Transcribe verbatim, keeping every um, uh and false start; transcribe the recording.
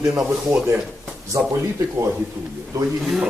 Людина виходить за політику, агітує, то її право.